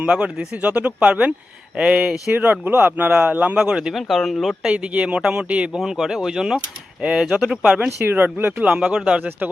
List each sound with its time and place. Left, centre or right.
0.1 s speech: right
2.3 s speech: right
3.6 s speech: centre
3.9 s speech: centre
4.7 s speech: right
5.8 s speech: centre
7.9 s speech: right
8.6 s speech: right